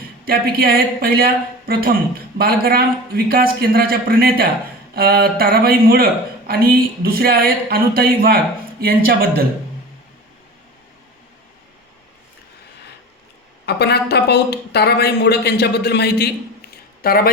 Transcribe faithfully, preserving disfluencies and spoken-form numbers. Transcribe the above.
त्यापैकी आहेत पहिल्या प्रथम बालग्राम विकास केंद्राच्या प्रणेत्या अ, ताराबाई मोडक आणि दुसऱ्या आहेत अनुताई वाघ यांच्याबद्दल. आपण आता पाहूत ताराबाई मोडक यांच्याबद्दल माहिती. ताराबाई.